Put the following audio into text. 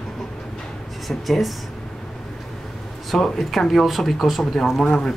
She said yes. So it can be also because of the hormonal.